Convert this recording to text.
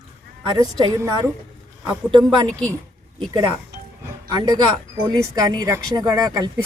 Arrest అయ్యున్నారు. ఆ కుటుంబానికి ఇక్కడ అండగా పోలీస్ కానీ రక్షణ కూడా కల్పిస్తారు.